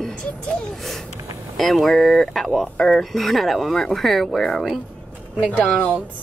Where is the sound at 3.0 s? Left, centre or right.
Centre.